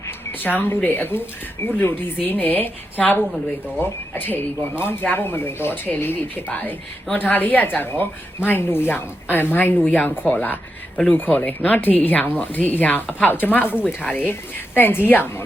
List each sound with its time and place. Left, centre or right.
0.4 s a woman's voice: left